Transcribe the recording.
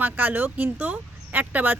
কালো, কিন্তু একটা।